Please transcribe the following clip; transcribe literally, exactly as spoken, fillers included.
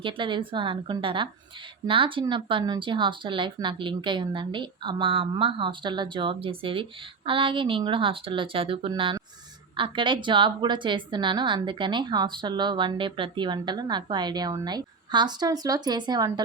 ఎట్లా తెలుసు అని అనుకుంటారా? నా చిన్నప్పటి నుంచి హాస్టల్ లైఫ్ నాకు లింక్ అయి ఉందండి. మా అమ్మ హాస్టల్లో జాబ్ చేసేది, అలాగే నేను కూడా హాస్టల్లో చదువుకున్నాను, అక్కడే జాబ్ కూడా చేస్తున్నాను. అందుకనే హాస్టల్లో వండే ప్రతి వంటలు నాకు ఐడియా ఉన్నాయి. హాస్టల్స్లో చేసే వంటలు.